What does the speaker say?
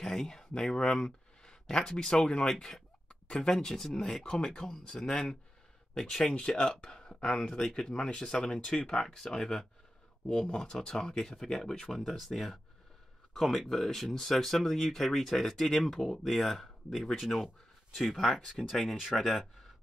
UK. They were they had to be sold in like conventions, didn't they, at Comic Cons, and then they changed it up and they could manage to sell them in 2 packs at either Walmart or Target. I forget which one does the comic version. So some of the UK retailers did import the original 2 packs containing Shredder,